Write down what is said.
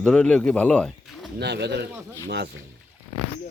ধরলে কি ভালো হয়? না, ভেতরে মাছ হয়।